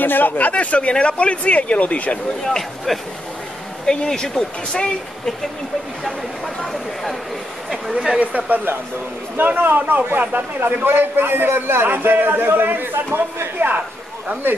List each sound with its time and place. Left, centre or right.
0.0 s speech: left
2.9 s speech: centre
3.8 s speech: centre
6.6 s speech: centre
7.7 s speech: centre
8.2 s speech: right
9.4 s a man's voice: right
13.6 s speech: right